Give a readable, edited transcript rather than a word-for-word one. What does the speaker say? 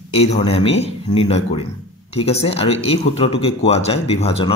এই ধৰণে আমি নিৰ্ণয় কৰিম, ঠিক আছে? আৰু এই সূত্ৰটোকে কোৱা যায় বিভাজনৰ।